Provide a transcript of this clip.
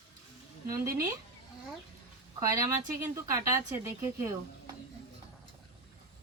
নন্দিনী, খয়রা মাছে কিন্তু কাটা আছে, দেখে খেও।